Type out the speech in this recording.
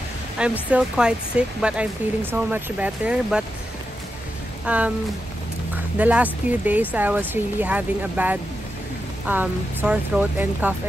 I'm still quite sick, but I'm feeling so much better. But the last few days I was really having a bad sore throat and cough.